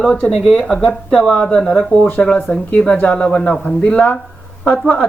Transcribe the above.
ಆಲೋಚನೆಗೆ ಅಗತ್ಯವಾದ ನರಕೋಶಗಳ ಸಂಕೀರ್ಣ ಜಾಲವನ್ನು ಹೊಂದಿಲ್ಲ ಅಥವಾ.